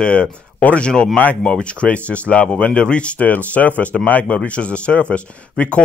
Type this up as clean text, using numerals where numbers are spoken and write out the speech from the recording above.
The original magma which creates this lava, when they reach the surface, the magma reaches the surface, we call